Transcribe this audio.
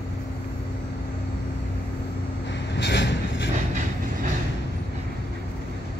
(no speech)